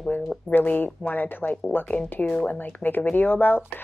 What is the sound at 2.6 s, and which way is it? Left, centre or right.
Speech, left.